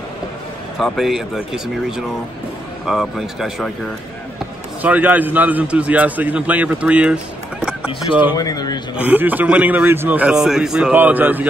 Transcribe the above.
Top 8 at the Kissimmee Regional, playing Sky Striker. Sorry guys, he's not as enthusiastic. He's been playing it for 3 years. He's used to winning the regional. He's used to winning the regional, so we apologize.